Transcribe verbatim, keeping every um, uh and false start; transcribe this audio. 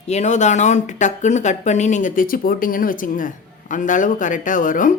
ஏனோ தானோன்ட்டு டக்குன்னு கட் பண்ணி நீங்கள் தைச்சி போட்டிங்கன்னு வச்சுங்க, அந்த அளவு கரெக்டாக வரும்.